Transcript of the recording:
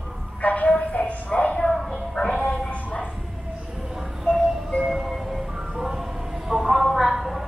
駆け下りたりしないようにお願いいたします。ここは。